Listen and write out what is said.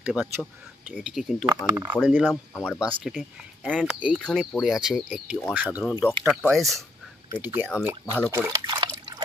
দেখতে পাচ্ছ। তো এটিকে কিন্তু আমি ভরে নিলাম আমার বাস্কেটে। অ্যান্ড এইখানে পড়ে আছে একটি অসাধারণ ডক্টর টয়েস। এটিকে আমি ভালো করে।